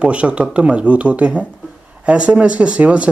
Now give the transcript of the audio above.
पोषक तत्व मजबूत होते हैं। ऐसे में इसके सेवन से।